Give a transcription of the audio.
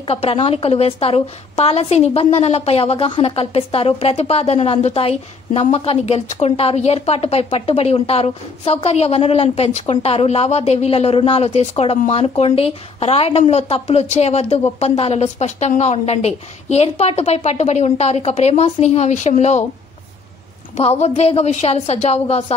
ప్రణాళికలు వేస్తారు. పాలసీ నిబంధనలపై అవగాహన కల్పిస్తారు. ప్రతిపాదనలు అందుతాయి. నమ్మకాన్ని గెలుచుకుంటారు. ఏర్పాటుపై పట్టుబడి ఉంటారు. సౌకర్య వనరులను పెంచుకుంటారు. లావాదేవీలలో రుణాలు తీసుకోవడం మానుకోండి. రాయడంలో తప్పులు చేయవద్దు. ఒప్పందాలలో స్పష్టంగా ఉండండి. ఏర్పాటుపై పట్టుబడి ఉంటారు. ఇక ప్రేమ స్నేహ విషయంలో భావోద్వేగ విషయాలు సజావుగా.